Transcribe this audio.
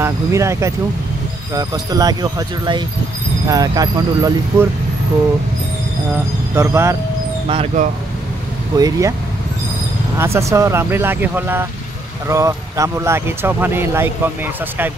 घुमिरहेका थियौँ। र कस्तो लाग्यो हजुरलाई काठमाडौँ ललितपुरको दरबार मार्गको एरिया? आशा छ राम्रै लाग्यो होला र राम्रो लागेछ भने like, comment, subscribe.